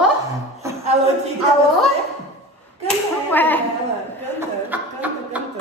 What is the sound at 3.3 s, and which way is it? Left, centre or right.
Speech, centre.